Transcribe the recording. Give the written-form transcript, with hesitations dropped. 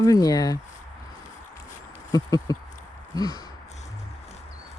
Nie.